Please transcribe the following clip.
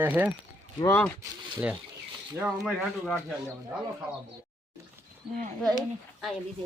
છે. વાહ. લે. લે, અમારે હાટું ગાંઠિયા લેવા. હાલો ખાવા. અહીંયા બીજે.